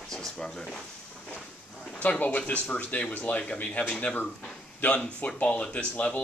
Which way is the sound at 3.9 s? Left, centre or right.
Centre.